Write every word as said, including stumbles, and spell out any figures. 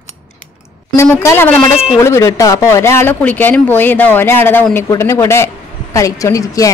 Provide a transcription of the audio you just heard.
മുക്കാലാവുമ്പോൾ നമ്മുടെ സ്കൂൾ വിടും കേട്ടോ. അപ്പോൾ ഒരാൾ കുളിക്കാനും പോയി, ഇതാ ഒരാളതാ ഉണ്ണിക്കൂട്ടന്റെ കൂടെ കളിച്ചോണ്ടിരിക്കുകയാണ്.